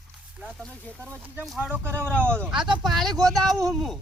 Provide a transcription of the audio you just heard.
એટલે તમે ખેતર વચ્ચે કેમ ખાડો કરાવરાવો છો? આ તો પાળી ગોદાવું હું.